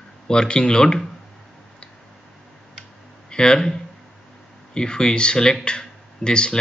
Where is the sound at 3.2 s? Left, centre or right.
Centre.